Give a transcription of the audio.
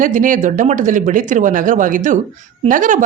ದಿನೇ ದೊಡ್ಡ ಮಟ್ಟದಲ್ಲಿ ಬೆಳೆಯುತ್ತಿರುವ ನಗರವಾಗಿದ್ದು, ನಗರ.